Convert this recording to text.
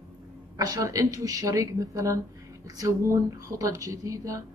عشان أنت والشريك مثلا تسوون خطط جديدة.